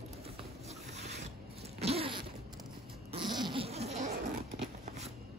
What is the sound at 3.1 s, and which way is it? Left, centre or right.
Laughter, centre.